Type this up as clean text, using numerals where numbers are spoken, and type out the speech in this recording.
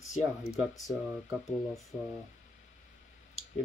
Yeah, you got a couple of you